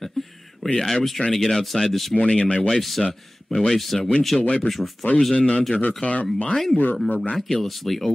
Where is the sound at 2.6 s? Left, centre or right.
Centre.